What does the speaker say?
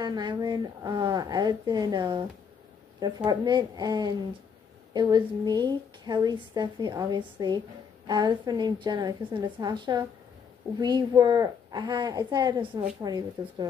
Staten Island. I lived in an apartment, and it was me, Kelly, Stephanie, obviously. I had a friend named Jenna, my cousin Natasha. I had a summer party with those girls.